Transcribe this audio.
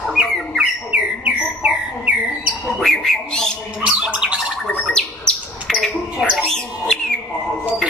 Hộ gia đình thực hiện nghiêm túc các tiêu chí xây dựng nếp sống văn minh, văn hóa đô thị. Tổ chức cho đoàn viên hội viên và hộ gia đình.